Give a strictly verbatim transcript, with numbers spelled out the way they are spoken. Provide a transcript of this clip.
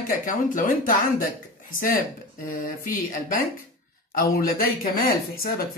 Account، لو انت عندك حساب آه، في البنك أو لديك مال في حسابك.